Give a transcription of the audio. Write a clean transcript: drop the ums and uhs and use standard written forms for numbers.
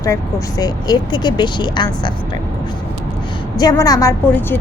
করছে, এর থেকে বেশি আনসাবস্ক্রাইব করছে। যেমন আমার পরিচিত।